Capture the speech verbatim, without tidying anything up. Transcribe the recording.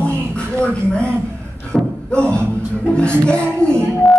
Crikey, man. Oh, you scared me.